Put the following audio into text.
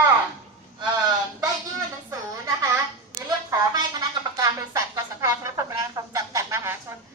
ได้ยื่นหนังสือนะคะในเรื่องขอให้คณะกรรมการบริษัทกสทโทรคมนาคมจำกัดมหาชน